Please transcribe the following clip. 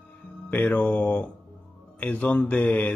Pero es donde